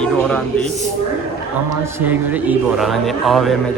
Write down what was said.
İyi bir oran değil. Ama şeye göre iyi bir oran. Hani AVM'de.